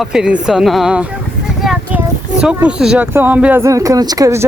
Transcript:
Aferin sana. Çok sıcak ya. Çok mu sıcak? Tamam, birazdan hırkanı çıkaracağım.